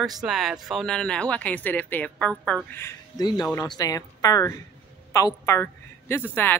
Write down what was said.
Slides, $4.99. Oh, I can't say that fast. Fur, fur. Do you know what I'm saying? Fur, faux fur. This is size.